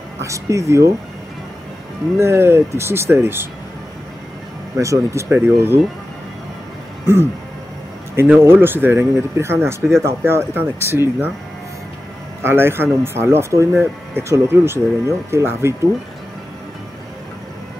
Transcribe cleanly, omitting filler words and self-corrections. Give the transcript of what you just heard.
Ασπίδιο είναι της ύστερης μεσαιωνικής περίοδου. Είναι όλο σιδερένιο, γιατί υπήρχαν ασπίδια τα οποία ήταν ξύλινα, αλλά είχαν ομφαλό. Αυτό είναι εξ ολοκλήρου σιδερένιο και η λαβή του.